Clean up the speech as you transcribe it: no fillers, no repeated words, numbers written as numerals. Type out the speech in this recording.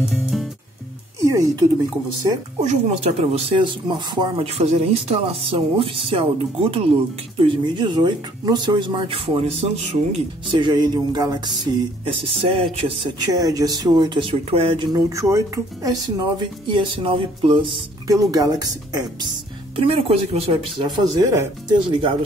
E aí, tudo bem com você? Hoje eu vou mostrar para vocês uma forma de fazer a instalação oficial do Good Lock 2018 no seu smartphone Samsung, seja ele um Galaxy S7, S7 Edge, S8, S8 Edge, Note 8, S9 e S9 Plus pelo Galaxy Apps. Primeira coisa que você vai precisar fazer é desligar o